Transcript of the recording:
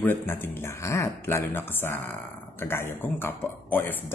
Favorite nating lahat, lalo na sa kagaya kong kapwa OFW.